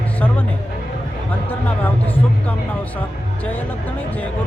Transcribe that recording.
સર્વને અંતરના ભાવથી શુભકામનાઓ સહ જય અલખધણી, જય ગુરુ.